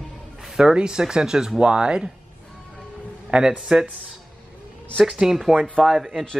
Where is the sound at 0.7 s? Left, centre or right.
Right.